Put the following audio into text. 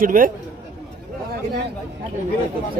উঠবে।